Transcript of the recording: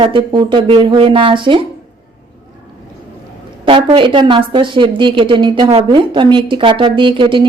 যাতে পুরটা বের হয়ে না আসে। তারপর এটা নাস্তার শেপ দিয়ে কেটে নিতে হবে। তো আমি একটি কাটার দিয়ে কেটে।